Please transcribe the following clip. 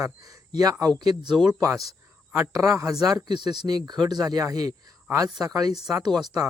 या आवकेत जवळपास 18,000 क्युसेसने घट झाली आहे. आज सकाळी 7 वाजता.